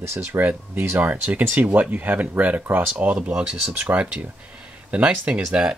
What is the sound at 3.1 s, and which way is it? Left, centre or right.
Speech, centre.